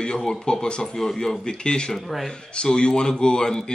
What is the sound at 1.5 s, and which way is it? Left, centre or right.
Speech, left.